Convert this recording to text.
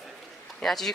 Yeah, did you